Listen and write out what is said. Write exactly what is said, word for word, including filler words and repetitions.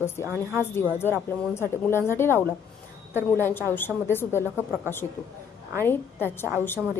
असते. आणि हाच दिवा जर आपल्या मुलांसाठी मुलांसाठी लावला तर मुलांच्या आयुष्यामध्ये सुद्धा लखप्रकाश येतो आणि त्याच्या आयुष्यामध्ये.